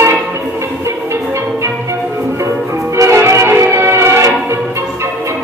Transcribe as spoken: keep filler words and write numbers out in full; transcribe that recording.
(no speech)